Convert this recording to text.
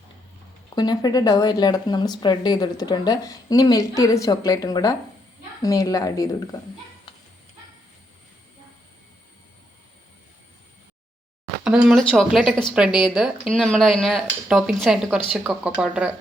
കുനാഫയുടെ Dove എല്ലായിടത്തും നമ്മൾ spread ചെയ്തെടുത്തിട്ടുണ്ട്. ഇനി മെൽറ്റ് ചെയ്ത ചോക്ലേറ്റും കൂടെ മേളിൽ ആഡ് ചെയ്ത് കൊടുക്കുക. അപ്പോൾ നമ്മൾ ചോക്ലേറ്റൊക്കെ സ്പ്രെഡ് ചെയ്ത് ഇനി നമ്മളതിന് ടോപ്പിങ്സായിട്ട് കുറച്ച് കൊക്കോ പൗഡർ.